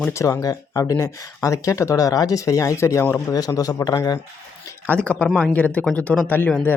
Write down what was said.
முடிச்சிருவாங்க அப்படின்னு அதை கேட்டதோட ராஜேஸ்வரியும் ஐஸ்வர்யாவும் ரொம்பவே சந்தோஷப்படுறாங்க. அதுக்கப்புறமா அங்கேருந்து கொஞ்சம் தூரம் தள்ளி வந்து.